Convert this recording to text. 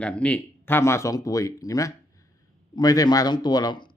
กันนี่ ถ้ามาสองตัวอีกนี่ไหม ไม่ใช่มาสองตัวเรา